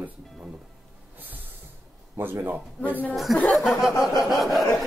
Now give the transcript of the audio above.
なんだろう。真面目な。真面目な。